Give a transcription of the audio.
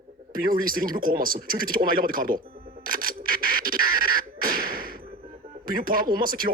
Beni öyle istediğin gibi kovamazsın. Çünkü Tiki onaylamadı Kardo. Benim param olmazsa kira.